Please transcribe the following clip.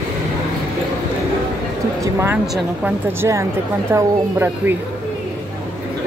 Tutti mangiano, quanta gente, quanta ombra qui.